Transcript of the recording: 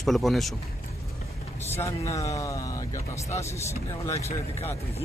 Πελοποννήσου. Σαν εγκαταστάσεις είναι όλα εξαιρετικά. Το